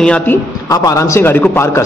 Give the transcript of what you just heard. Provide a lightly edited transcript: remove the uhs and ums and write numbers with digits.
नहीं आती, आप आराम से गाड़ी को पार्क कर।